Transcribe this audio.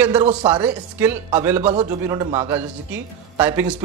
अंदर वो सारे स्किल अवेलेबल हो जो भी उन्होंने मांगा, जैसे कि टाइपिंग स्पीड।